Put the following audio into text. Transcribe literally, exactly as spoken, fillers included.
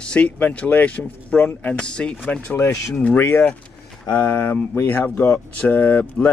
Seat ventilation front and seat ventilation rear. Um, we have got uh, leather.